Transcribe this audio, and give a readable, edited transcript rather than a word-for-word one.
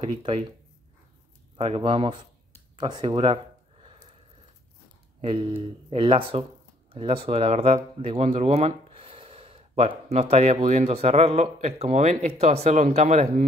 Agujerito ahí para que podamos asegurar el lazo de la verdad de Wonder Woman. Bueno, no estaría pudiendo cerrarlo. Es como ven, esto hacerlo en cámara es